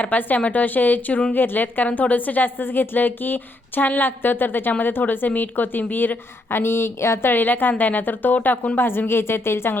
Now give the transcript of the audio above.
4-5 tomato असे चिरून घेतलेत, कारण थोडंसं जास्तच घेतलं की छान लागतं. तर त्याच्यामध्ये थोडंसं मीठ, कोथिंबीर आणि तळलेला कांदा आहे ना, तर तो टाकून भाजून घ्यायचा आहे तेल चांगलं.